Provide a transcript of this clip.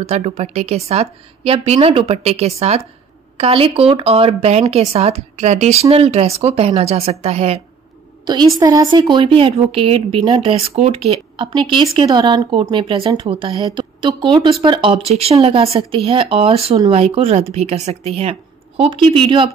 कुर्ता दुपट्टे के साथ या बिना दुपट्टे के साथ, काले कोट और बैंड के साथ ट्रेडिशनल ड्रेस को पहना जा सकता है। तो इस तरह से कोई भी एडवोकेट बिना ड्रेस कोड के अपने केस के दौरान कोर्ट में प्रेजेंट होता है तो कोर्ट उस पर ऑब्जेक्शन लगा सकती है और सुनवाई को रद्द भी कर सकती है। होप की वीडियो।